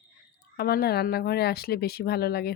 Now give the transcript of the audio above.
আমার না রান্নাঘরে আসলে বেশি ভালো লাগে।